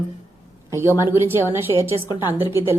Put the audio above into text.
అయ్యో మన గురించి ఏమన్నా షేర్ చేసుకుంటే అందరికీ తెలుసు.